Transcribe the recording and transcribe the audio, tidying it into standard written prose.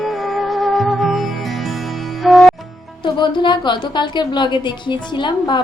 তো বন্ধুরা, গতকালকের ব্লগে দেখিয়েছিলাম বা